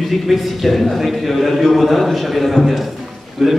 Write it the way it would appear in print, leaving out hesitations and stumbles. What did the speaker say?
Musique mexicaine avec La Llorona de Chavela Vargas, de la